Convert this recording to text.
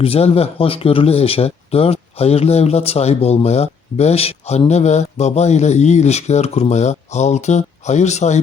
Güzel ve hoşgörülü eşe. 4. Hayırlı evlat sahibi olmaya. 5. Anne ve baba ile iyi ilişkiler kurmaya. 6. Hayır sahibi.